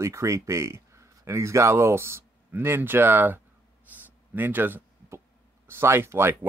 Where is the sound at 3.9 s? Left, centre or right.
Right.